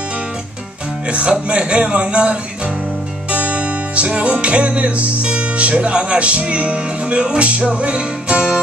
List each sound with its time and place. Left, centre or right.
1.0 s music: right